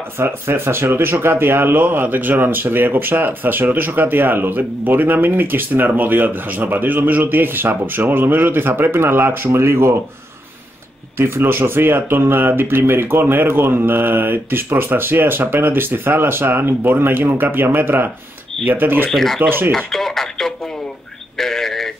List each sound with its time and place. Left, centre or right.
0.2 s speech: right
11.1 s speech: right
19.0 s speech: centre
19.9 s radio: centre
21.4 s a sound: centre